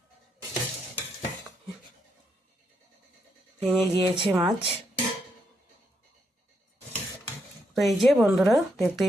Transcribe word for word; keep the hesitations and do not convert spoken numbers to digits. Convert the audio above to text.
ভেঙে গিয়েছে মাছ। তো এই যে বন্ধুরা, দেখতে।